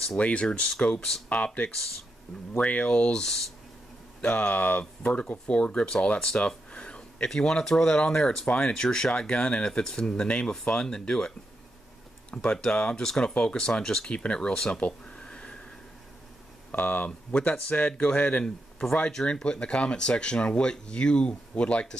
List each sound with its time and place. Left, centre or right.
0.2 s speech: left
1.3 s speech: left; by 3.4 s centre
4.2 s speech: left
5.9 s a sound: centre
7.2 s speech: centre
14.7 s a sound: left
16.7 s speech: left
19.4 s speech: left